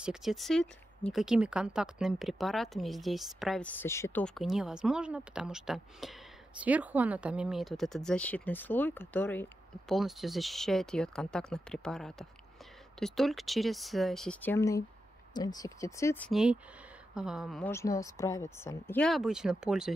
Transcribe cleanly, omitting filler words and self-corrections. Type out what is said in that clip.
Инсектицид. Никакими контактными препаратами здесь справиться со щитовкой невозможно, потому что сверху она там имеет вот этот защитный слой, который полностью защищает ее от контактных препаратов. То есть только через системный инсектицид с ней можно справиться. Я обычно пользуюсь